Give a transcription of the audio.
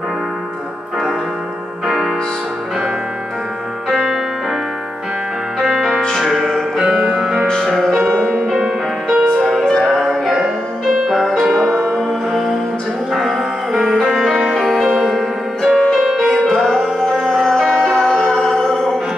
아름답던 순간들 춤을 추는 상상에 빠져드는 이 밤.